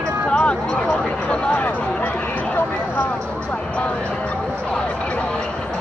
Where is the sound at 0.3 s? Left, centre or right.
Centre.